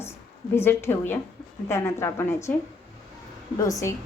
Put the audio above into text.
भिजत ठेवूया. त्यानंतर आपण याचे डोसे.